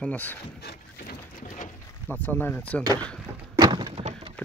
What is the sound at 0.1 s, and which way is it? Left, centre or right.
Speech, left.